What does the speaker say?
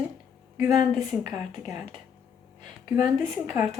Güvendesin kartı geldi. Güvendesin kartı.